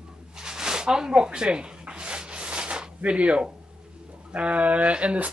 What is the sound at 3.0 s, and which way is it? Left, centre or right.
Speech, right.